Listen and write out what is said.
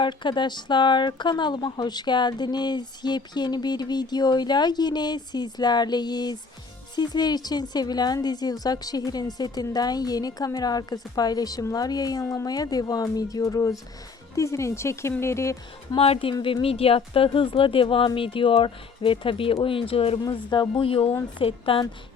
Arkadaşlar, kanalıma hoş geldiniz. Yepyeni bir videoyla yine sizlerleyiz. Sizler için sevilen dizi Uzak Şehir'in setinden yeni kamera arkası paylaşımlar yayınlamaya devam ediyoruz. Dizinin çekimleri Mardin ve Midyat'ta hızla devam ediyor ve tabii oyuncularımız da bu yoğun setten